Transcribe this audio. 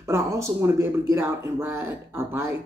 But I also want to be able to get out and ride our bike.